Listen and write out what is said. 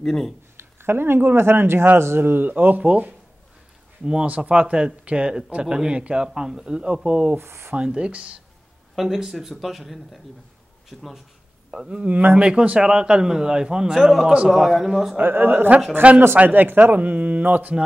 جنيه. خلينا نقول مثلا جهاز الاوبو مواصفاته كتقنيه كارقام، الاوبو Find X. Find X ب 16 هنا تقريبا، مش 12. مهما يكون سعره أقل من الايفون، مع إنه سعره أقل، مواصفات يعني خلينا نصعد أكثر، ال Note.